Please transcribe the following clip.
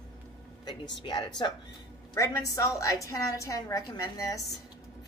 That needs to be added. So Redmond salt, I 10 out of 10 recommend this.